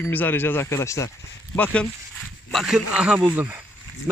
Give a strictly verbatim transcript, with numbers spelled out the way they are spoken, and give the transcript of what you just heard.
Arayacağız arkadaşlar. Bakın. Bakın, aha buldum.